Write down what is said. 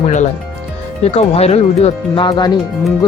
मिळाला आहे. एका व्हायरल व्हिडिओत नाग आणि मुंगूस.